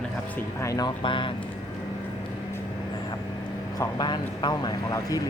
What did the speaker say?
นะครับ สีภายนอกบ้าน นะครับ ของบ้านเป้าหมายของเราที่